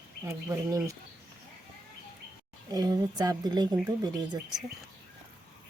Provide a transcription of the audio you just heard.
একবারে নিম এইভাবে চাপ দিলেই কিন্তু বেরিয়ে যাচ্ছে।